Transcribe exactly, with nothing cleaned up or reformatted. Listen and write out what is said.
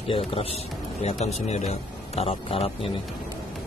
Dia agak keras. Kelihatan sini ada karat-karatnya nih.